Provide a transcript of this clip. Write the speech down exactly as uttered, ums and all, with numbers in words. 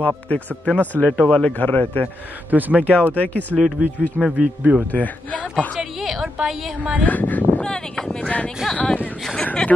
आप देख सकते हैं ना, स्लेटों वाले घर रहते हैं, तो इसमें क्या होता है कि स्लेट बीच बीच में वीक भी होते हैं। यहाँ पे चढ़िए और पाइए हमारे पुराने घर में जाने का आनंद।